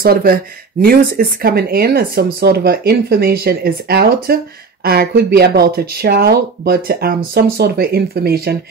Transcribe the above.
Sort of a news is coming in, some sort of a information is out. Could be about a child, but some sort of a information.